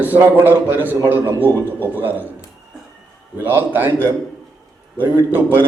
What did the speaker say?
ಹೆಸರು ಹಾಕೊಂಡವ್ರು ಪೈರಸಿ ಮಾಡಿದ್ರೆ ನಮಗೂ ಒಂದು ಸ್ವಲ್ಪ ಉಪಕಾರ ಆಗುತ್ತೆ. We'll all thank them. ದಯವಿಟ್ಟು.